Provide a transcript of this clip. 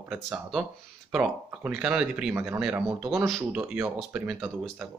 Apprezzato, però con il canale di prima, che non era molto conosciuto, io ho sperimentato questa cosa.